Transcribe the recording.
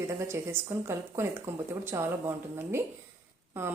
విధంగా చేసేసుకొని కలుపుకొని ఎత్తుకొని పోతే కూడా చాలా బాగుంటుందండి.